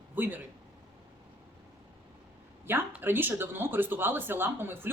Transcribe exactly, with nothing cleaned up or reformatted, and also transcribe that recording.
Виміри. Я раніше давно користувалася лампами.